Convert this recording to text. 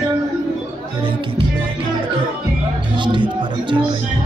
ये रही केके भैया की लड़की जो स्टेज पर अब चल रही है।